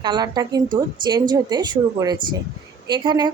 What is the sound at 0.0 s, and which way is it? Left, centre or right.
A woman's voice, centre.